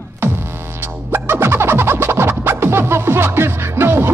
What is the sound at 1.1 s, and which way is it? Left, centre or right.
Music, right.